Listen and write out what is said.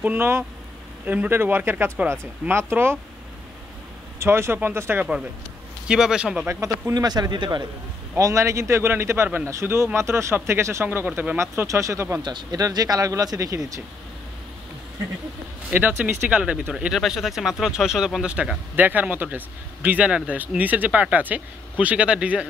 সম্পূর্ণ এমব্রয়ডারি ওয়ার্কের কাজ করা আছে, মাত্র 650 টাকা পড়বে। কিভাবে সম্ভব? একমাত্র পূর্ণিমা শাড়ি দিতে পারে। অনলাইনে কিন্তু এগুলো নিতে পারবেন না, শুধুমাত্র সব থেকে এসে সংগ্রহ করতে হবে। মাত্র 650। এটার যে কালারগুলো আছে দেখিয়ে দিচ্ছি। এটা হচ্ছে মিষ্টি কালারের ভিতরে, এটার প্রাইসটা থাকছে মাত্র 650 টাকা। দেখার মতো dress, designer dress. নিচের যে পার্টটা আছে খুশি কাতার ডিজাইন।